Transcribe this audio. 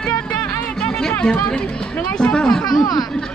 对对，哎呀，赶紧赶紧，两个小卡卡。